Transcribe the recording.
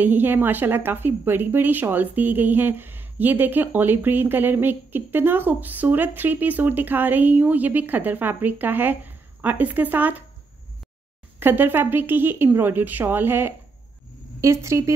रही है। माशाल्लाह काफ़ी बड़ी बड़ी शॉल्स दी गई हैं। ये देखें olive green colour में कितना खूबसूरत 3 पीस सूट दिखा रही हूँ। ये भी खद्दर फैब्रिक का है और इसके साथ खद्दर फैब्रिक की ही एम्ब्रॉयडर्ड शॉल है। इस 3 पीस।